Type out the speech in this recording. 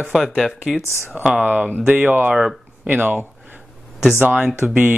Wi-Fi DevKits. They are, you know, designed to be